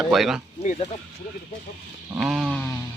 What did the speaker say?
ไหวก็ มีดแล้วครับ อ๋อ